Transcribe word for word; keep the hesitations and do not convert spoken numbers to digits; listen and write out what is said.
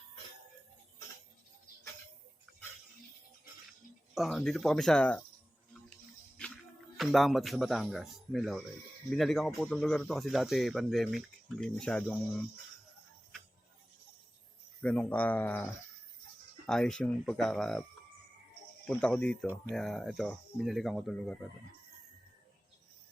Ah, dito po kami sa Simbahang Bato sa Batangas, may Laurel. Binalikan ko po itong lugar to kasi dati pandemic, hindi masyadong ganun ka ayos yung pagkakapunta ko dito. Kaya ito, binalikan ko itong lugar na to.